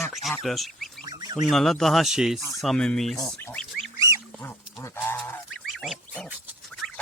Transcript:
Küçükler. Bunlarla daha şeyiz, samimiyiz.